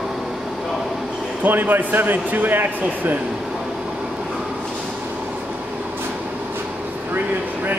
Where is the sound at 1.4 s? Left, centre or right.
Right.